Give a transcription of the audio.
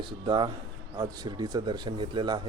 सुद्धा आज शिर्डीचं दर्शन घेतलेलं आहे.